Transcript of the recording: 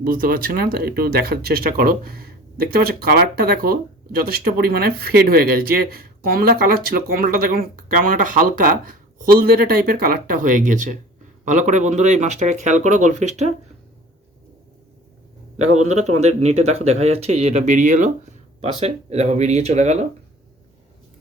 বুঝতে পারছি না, একটু দেখার চেষ্টা করো। দেখতে পাচ্ছ কালারটা দেখো যথেষ্ট পরিমাণে ফেড হয়ে গেছে। যে কমলা কালার ছিল, কমলাটা দেখুন কেমন একটা হালকা হলদেটে টাইপের কালারটা হয়ে গিয়েছে। ভালো করে বন্ধুরা এই মাছটাকে খেয়াল করো, গোল্ডফিশটা দেখো বন্ধুরা, তোমাদের নেটে দেখো দেখা যাচ্ছে যে এটা বেরিয়ে এলো পাশে, দেখো বেরিয়ে চলে গেল।